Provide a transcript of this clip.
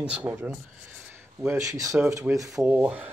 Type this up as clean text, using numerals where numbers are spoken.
Squadron, where she served with for